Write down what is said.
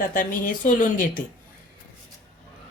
आता मी हे सोलून घेते.